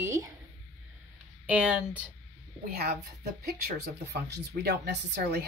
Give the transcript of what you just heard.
And we have the pictures of the functions. We don't necessarily